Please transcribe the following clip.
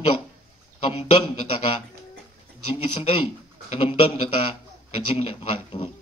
Ïoh, kam don kata ka jingisynei, kam don kata ka jingleh bha ïa kawei.